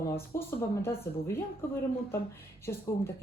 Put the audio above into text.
Способами, да, це був і ямковий ремонт, там частково такий.